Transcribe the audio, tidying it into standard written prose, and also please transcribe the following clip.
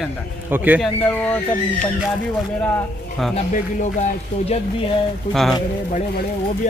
अंदर। ओके। उसके अंदर वो सब पंजाबी वगैरह 90 किलो का है, सोजत भी है कुछ वगैरह बड़े बड़े वो भी।